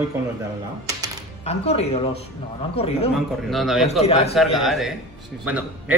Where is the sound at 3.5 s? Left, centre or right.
Centre.